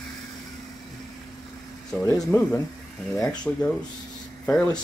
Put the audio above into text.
So it is moving, and it actually goes fairly